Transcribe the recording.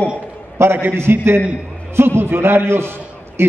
Para que visiten sus funcionarios y